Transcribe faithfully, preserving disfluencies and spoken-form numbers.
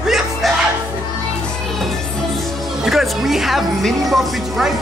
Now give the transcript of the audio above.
We have snacks! You guys, we have mini muffins right